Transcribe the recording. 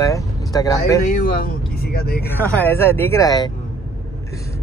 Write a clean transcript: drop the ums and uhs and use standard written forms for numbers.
है इंस्टाग्राम पे। नहीं हुआ हूँ, किसी का देख रहा हूँ। ऐसा दिख रहा है।